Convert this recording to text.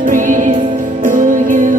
Trees. Will you